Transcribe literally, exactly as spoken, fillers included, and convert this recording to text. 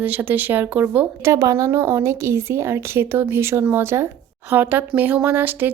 সাথে শেয়ার করব। এটা বানানো অনেক ইজি আর খেতেও ভীষণ মজা। হঠাৎ মেহমান আসলে।